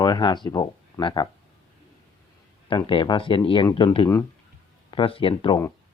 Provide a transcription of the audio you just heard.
2556 นะครับ ตั้งแต่พระเศียรเอียงจนถึง พระเศียรตรง